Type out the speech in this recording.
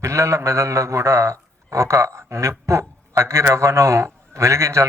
పిల్లల మెదడులో కూడా ఒక నిప్పు అగ్గి రవ్వను వెలిగించాలి.